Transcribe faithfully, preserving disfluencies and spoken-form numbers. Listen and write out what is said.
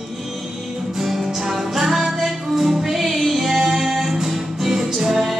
ထာဝရတဲ့ကိုပေးရတဲ့အတွက်။